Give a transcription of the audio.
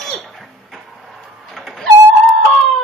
No!